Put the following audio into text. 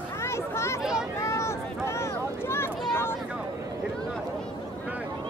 Nice hustle, girls. Go. Get it done.